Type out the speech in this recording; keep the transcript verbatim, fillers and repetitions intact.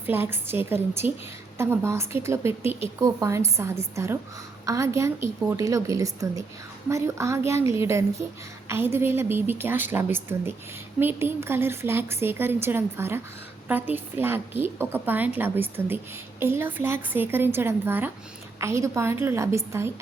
Flags సేకరించి తమ బాస్కెట్లో పెట్టి ఎక్కువ పాయింట్స్ సాధిస్తారో ఆ గ్యాంగ్ ఈ పోటీలో గెలుస్తుంది. మరియు ఆ గ్యాంగ్ లీడర్కి ఐదు వేల బీబీ క్యాష్ లభిస్తుంది. మీ team colour flag సేకరించడం ద్వారా ప్రతి ఫ్లాగ్కి ఒక పాయింట్ లభిస్తుంది. ఎల్లో ఫ్లాగ్ సేకరించడం ద్వారా ఐదు పాయింట్లు లభిస్తాయి.